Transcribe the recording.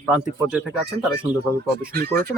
প্রান্তিক পর্যায় থেকে আছেন, তারা সুন্দরভাবে প্রদর্শনী করেছেন।